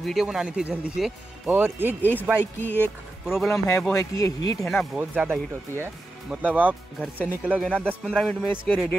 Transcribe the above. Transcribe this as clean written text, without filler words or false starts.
Video बनानी थी जल्दी से। और एक इस बाइक की एक प्रॉब्लम है, वो है कि ये हीट है ना, बहुत ज़्यादा हीट होती है। मतलब आप घर से निकलोगे ना 10-15 मिनट में इसके।